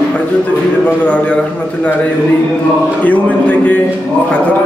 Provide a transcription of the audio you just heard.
হযরত পীর বদর আউলিয়া রহমতুল্লাহ আলাইহি উনি ইয়েমেন থেকে পাথরের।